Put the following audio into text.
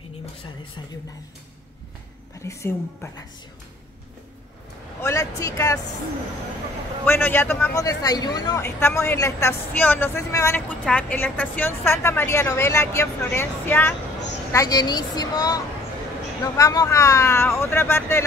Venimos a desayunar. Parece un palacio. Hola, chicas. Bueno, ya tomamos desayuno. Estamos en la estación, no sé si me van a escuchar, en la estación Santa María Novella, aquí en Florencia. Está llenísimo. Nos vamos a otra parte de la